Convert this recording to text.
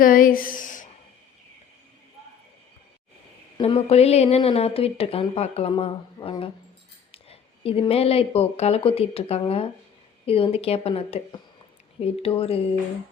Guys, நம்ம கொல்லையில் என்னென்ன நாற்று விட்டுருக்கான்னு பார்க்கலாமா? வாங்க. இது மேலே இப்போது களை கொத்திட்டுருக்காங்க. இது வந்து கேப்ப நாற்று விட்டு ஒரு.